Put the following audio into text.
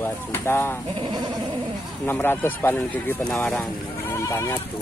2.600.000 paling tinggi penawaran, mintanya.